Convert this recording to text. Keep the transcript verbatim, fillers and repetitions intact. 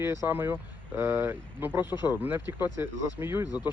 Самою. Е, ну просто що, мене в Тіктоці засміють за те,